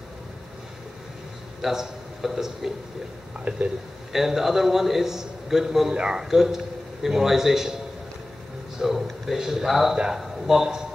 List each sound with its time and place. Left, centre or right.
1.6 s a man's voice: centre
3.5 s speech: right
4.1 s a man's voice: centre